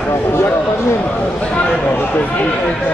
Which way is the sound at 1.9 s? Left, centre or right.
Left.